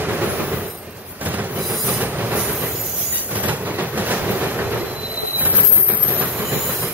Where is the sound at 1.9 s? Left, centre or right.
Right.